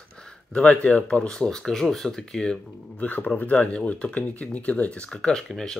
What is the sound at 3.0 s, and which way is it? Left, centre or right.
Speech, left.